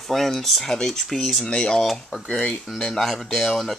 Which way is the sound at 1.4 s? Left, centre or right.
Centre.